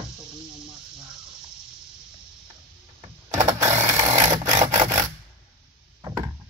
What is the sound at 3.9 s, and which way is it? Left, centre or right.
Sewing machine, centre.